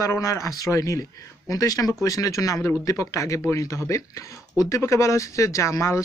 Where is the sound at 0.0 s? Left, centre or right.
Left.